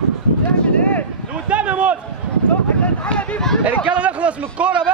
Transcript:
تعمل إيه؟ لقدام يا موز. يا رجاله نخلص من الكورة بقى.